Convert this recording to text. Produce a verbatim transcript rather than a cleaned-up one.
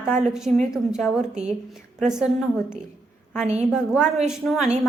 माता लक्ष्मी तुमच्यावरती प्रसन्न होतील आणि भगवान विष्णू आणि.